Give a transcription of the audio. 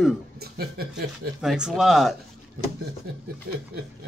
Thanks a lot.